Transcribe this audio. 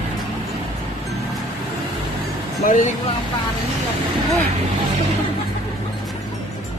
Marinig mo lang ang pangalan niya.